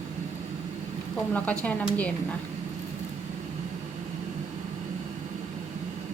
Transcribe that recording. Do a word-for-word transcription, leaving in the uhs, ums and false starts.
ต้มแล้วก็แช่น้ำเย็นนะ